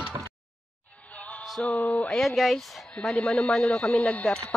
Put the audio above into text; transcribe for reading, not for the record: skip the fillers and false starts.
So, ayan guys. Bali, mano-mano lang kami nag